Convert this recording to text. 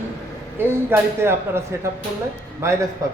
এই গাড়িতে আপনারা সেট আপ করলে মাইলেজ পাবেন।